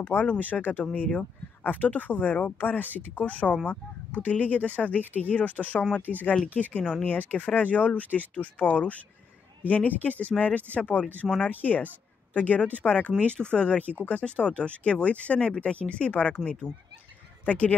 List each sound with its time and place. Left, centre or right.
0.0 s speech: left
6.1 s speech: right
6.5 s speech: left